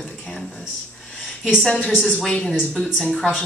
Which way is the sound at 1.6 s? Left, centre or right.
Centre.